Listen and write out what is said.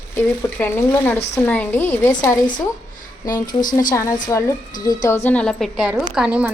ఇవి ఇప్పుడు ట్రెండింగ్లో నడుస్తున్నాయండి. ఇవే శారీస్ నేను చూసిన ఛానల్స్ వాళ్ళు 3000 అలా పెట్టారు, కానీ మన